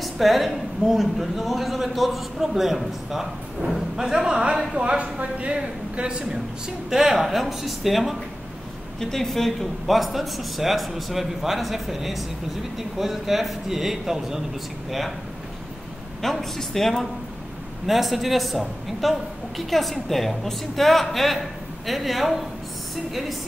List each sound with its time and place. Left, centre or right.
0.0 s a man's voice: centre
6.9 s a man's voice: centre
9.0 s a man's voice: centre
16.2 s a man's voice: centre